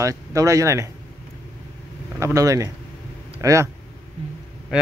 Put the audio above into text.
Đâu đây chỗ này này. Lắp vào đâu đây này. Đấy chưa?